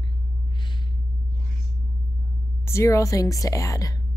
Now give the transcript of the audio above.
Zero things to add.